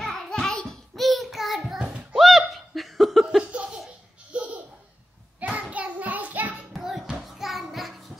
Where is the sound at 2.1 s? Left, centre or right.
Centre.